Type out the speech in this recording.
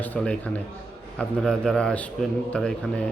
চলে এখানে। আপনারা যারা আসবেন তারা এখানে।